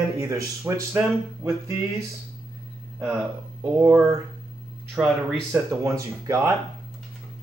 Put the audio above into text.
Either switch them with these or try to reset the ones you've got.